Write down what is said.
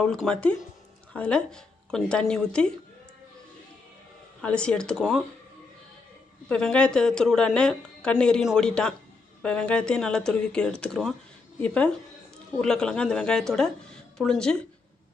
பவுலுக்கு மாற்றி அதில் கொஞ்சம் தண்ணி ஊற்றி அலசி எடுத்துக்குவோம். இப்போ வெங்காயத்தை துருவிடான்னு கண்ணு எரியுன்னு ஓடிட்டான். இப்போ வெங்காயத்தையும் நல்லா துருவிக்கு எடுத்துக்கிடுவோம். இப்போ உருளைக்கிழங்கு அந்த வெங்காயத்தோட புழிஞ்சு.